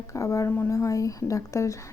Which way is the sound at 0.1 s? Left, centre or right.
Left.